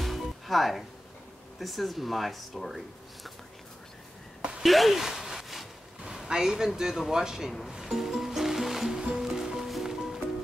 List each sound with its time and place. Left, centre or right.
0.0 s music: centre
1.6 s speech: centre
4.4 s a sound: centre
4.6 s a sound: centre
6.0 s speech: centre
7.7 s music: centre